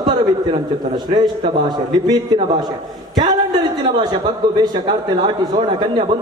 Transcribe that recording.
ಬರವಿತ್ತಿನಂಚುತ್ತನ ಶ್ರೇಷ್ಠ ಭಾಷೆ, ಲಿಪಿ ಇತ್ತಿನ ಭಾಷೆ, ಕ್ಯಾಲೆಂಡರ್ ಇತ್ತಿನ ಭಾಷೆ, ಪಗ್ಗು ಬೇಷ ಕಾರ್ತೆಲ ಆಟಿ ಸೋಣ ಕನ್ಯಾ.